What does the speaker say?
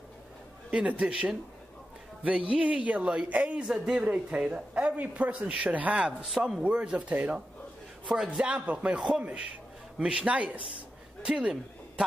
In addition, every person should have some words of Torah. For example, Chumash, Mishnayos, Tilim,